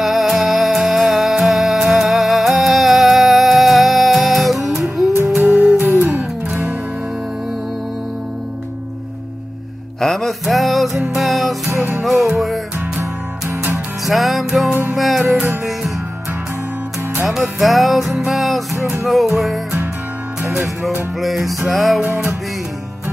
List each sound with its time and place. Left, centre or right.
0.0 s music: centre
5.9 s music: right
9.9 s music: centre
14.0 s music: centre
17.3 s music: centre